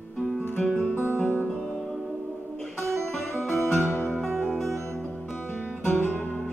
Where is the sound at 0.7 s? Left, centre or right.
Left.